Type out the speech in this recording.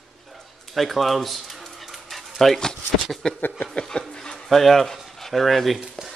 Hi, clowns. Hi. Hi, Hi, Randy.